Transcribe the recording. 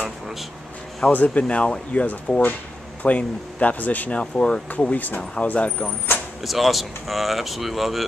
For us. How has it been now, you as a forward, playing that position now for a couple weeks now? How is that going? It's awesome. I absolutely love it.